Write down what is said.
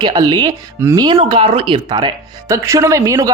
ಅಲ್ಲಿ ಮೀನುಗಾರರು ಇರ್ತಾರೆ. ತಕ್ಷಣವೇ ಮೀನುಗಾರ.